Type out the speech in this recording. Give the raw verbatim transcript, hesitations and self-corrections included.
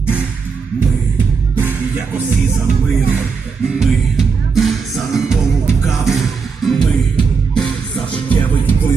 Ми, як усі за мир, ми за ранкову каву, ми за життєвий.